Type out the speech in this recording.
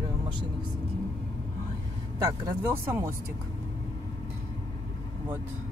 В машинах сидим. Так, развелся мостик. Вот.